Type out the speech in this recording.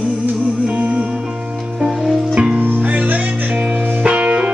Hey, Landon!